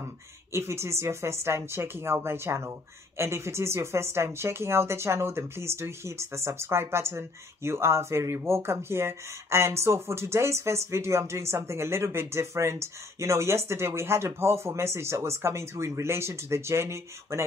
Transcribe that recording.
If it is your first time checking out my channel, and if it is your first time checking out the channel, then please do hit the subscribe button. You are very welcome here. And so for today's first video, I'm doing something a little bit different. You know, yesterday we had a powerful message that was coming through in relation to the journey when I